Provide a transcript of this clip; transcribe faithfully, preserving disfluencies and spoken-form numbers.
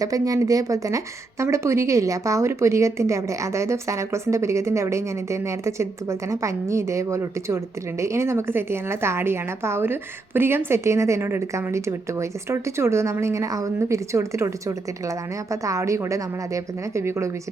അപ്പം ഞാൻ ഇതേപോലെ തന്നെ നമ്മുടെ പുരികയില്ല, അപ്പോൾ ആ ഒരു പുരികത്തിന്റെ അവിടെ, അതായത് സാന്റാക്ലോസിന്റെ പുരികത്തിന്റെ അവിടെ ഞാൻ ഇതേ നേരത്തെ ചെയ്തതുപോലെ തന്നെ പഞ്ഞി ഇതേപോലെ ഒട്ടിച്ചു കൊടുത്തിട്ടുണ്ട്. ഇനി നമുക്ക് സെറ്റ് ചെയ്യാനുള്ള താടിയാണ്. അപ്പോൾ ആ ഒരു പുരികം സെറ്റ് ചെയ്യുന്നത് എന്നോട് എടുക്കാൻ വേണ്ടിയിട്ട് വിട്ടുപോയി. ജസ്റ്റ് ഒട്ടിച്ചു കൊടുത്തു. നമ്മളിങ്ങനെ ഒന്ന് പിരിച്ചു കൊടുത്തിട്ട് ഒട്ടിച്ചു കൊടുത്തിട്ടുള്ളതാണ്. അപ്പോൾ താടിയും കൂടെ നമ്മൾ അതേപോലെ തന്നെ ഫെവിക്കോൾ ഉപയോഗിച്ചിട്ട്.